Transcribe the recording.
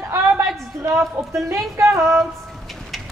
Arbeidsdraf op de linkerhand.